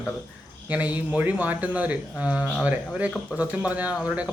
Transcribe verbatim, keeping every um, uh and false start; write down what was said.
ഇങ്ങനെ ഈ മൊഴി മാറ്റുന്നവർ, അവരെ അവരെയൊക്കെ സത്യം പറഞ്ഞാൽ അവരുടെയൊക്കെ.